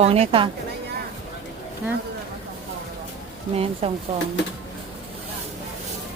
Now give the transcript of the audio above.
องนี่ค่ะ ฮะ แมนสองกอง